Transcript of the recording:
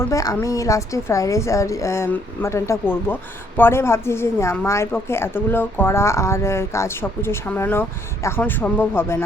আমি লাস্টে fried rice আর মাটনটা করব। পরে ভাবছি যে না, মায়ের পক্ষে এতগুলো করা আর কাজ সব কিছু সামলানো এখন সম্ভব হবে না।